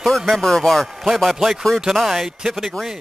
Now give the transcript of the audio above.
Third member of our play-by-play crew tonight, Tiffany Green.